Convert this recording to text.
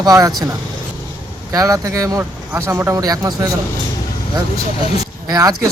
পাওয়া যাচ্ছে না। কেরালা থেকে মোট আসা মোটামুটি এক মাস হয়ে গেল। হ্যাঁ, আজকে।